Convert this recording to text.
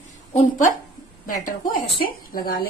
उन पर बैटर को ऐसे लगा लें।